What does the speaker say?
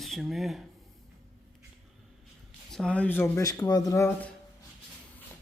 Kimi. Sahə 115 kvadrat.